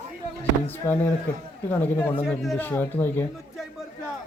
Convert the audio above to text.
Jeans pant ഇങ്ങനെ കെട്ട് കണക്കിന് കൊണ്ടുവന്നിട്ടുണ്ട്. ഷർട്ട് നോക്കിയാൽ.